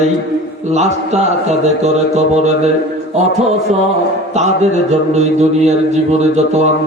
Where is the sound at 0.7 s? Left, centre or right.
Right.